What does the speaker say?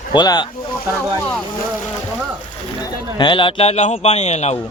ઓલા હે, આટલા આટલા શું પાણી એને આવું?